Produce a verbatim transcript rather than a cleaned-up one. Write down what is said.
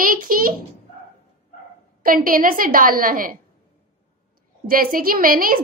एक ही कंटेनर से डालना है। जैसे कि मैंने इस।